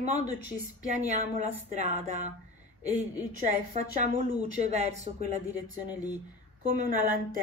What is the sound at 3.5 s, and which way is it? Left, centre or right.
A woman's voice, right.